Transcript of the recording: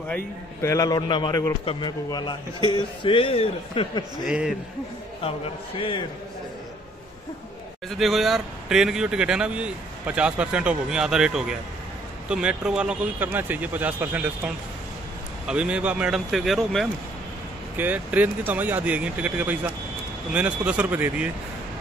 भाई पहला लौंडा हमारे ग्रुप का मेरे को वाला है शेर शेर अब शेर। वैसे देखो यार ट्रेन की जो टिकट है ना अभी 50% ऑफ हो गई, आधा रेट हो गया है, तो मेट्रो वालों को भी करना चाहिए 50% डिस्काउंट। अभी मैं मैडम से कह रहा हूँ मैम कि ट्रेन की तो हमारी आधी है टिकट का पैसा, तो मैंने उसको 10 रुपये दे दिए।